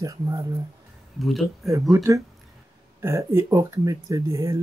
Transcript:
Zeg maar, Boete. Boete. Ook met de hele.